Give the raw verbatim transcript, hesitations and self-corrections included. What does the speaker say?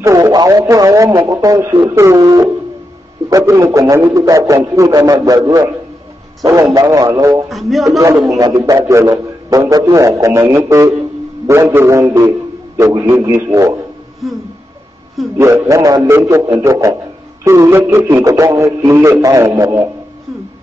So àwọn fúnra wọn mọ̀ nǹkan tó ń ṣe. So nǹkan tí mo kàn mọ́ ní pípa continue ká máa gbàdúrà, Ọlọ́run bá ràn wá lọ́wọ́. Àmín. Ọlọ́run. Ó lè mọ̀ àti bá tiẹ̀ lọ, but nǹkan tí wọ́n kàn mọ́ ní pé one day, one day they will leave this world. Yes, wọ́n máa lọ jọ̀kanjọ̀kan. Kí ni legacy, nǹkan tó ń fi lẹ̀ fáwọn ọmọ wọn?